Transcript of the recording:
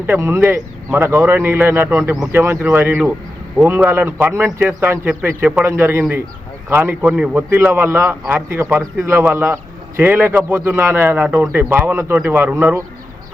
అంటే ముందే మన గౌరవనీయులైనటువంటి ముఖ్యమంత్రి వర్యులు హోంగార్డులను పర్మనెంట్ చేస్తా అని చెప్పడం జరిగింది. కానీ కొన్ని ఒత్తిళ్ల వల్ల, ఆర్థిక పరిస్థితుల వల్ల చేయలేకపోతున్నానటువంటి భావనతోటి వారు ఉన్నారు.